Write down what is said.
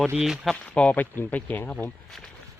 อดีครับ ปอไปกิ๋นไปแก๋งครับผม